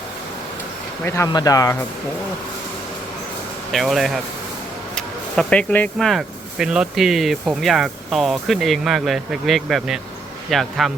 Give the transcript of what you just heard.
ไม่ธรรมดาครับ โอ้ แจ๋วเลยครับ สเปคเล็กมาก เป็นรถที่ผมอยากต่อขึ้นเองมากเลย เล็กๆ แบบเนี้ย อยากทำ